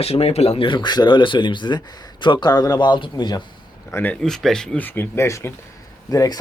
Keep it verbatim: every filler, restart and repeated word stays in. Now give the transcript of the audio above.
Kaçırmayı planlıyorum kuşları, öyle söyleyeyim size. Çok kanadına bağlı tutmayacağım. Hani üç beş, üç gün, beş gün direkt.